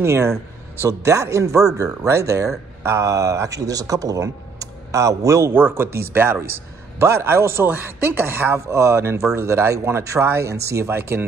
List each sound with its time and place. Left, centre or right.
0.0 s speech: right
5.5 s speech: right